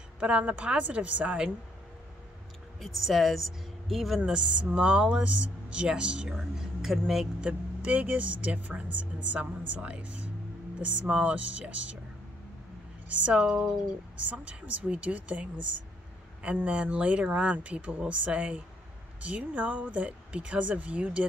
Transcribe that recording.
But on the positive side, it says even the smallest gesture could make the biggest difference in someone's life. The smallest gesture. So sometimes we do things and then later on people will say, do you know that because of you did